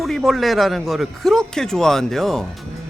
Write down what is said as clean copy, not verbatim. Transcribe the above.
꼬리벌레라는 거를 그렇게 좋아한대요.